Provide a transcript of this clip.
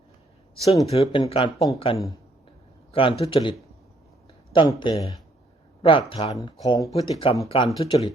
ซึ่งถือเป็นการป้องกัน การทุจริต ตั้งแต่ รากฐานของพฤติกรรมการทุจริต